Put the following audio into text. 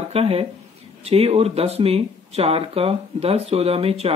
का है, 6 और 10 में 4 का, 10 14 में 4।